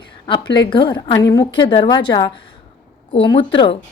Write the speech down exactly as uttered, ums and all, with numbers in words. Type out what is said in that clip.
आपले घर आणि मुख्य दरवाजा गोमूत्र.